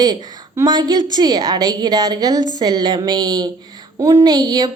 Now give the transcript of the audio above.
மகிழ்ச்சி அடைகிறார்கள் செல்லமே. உன்னை.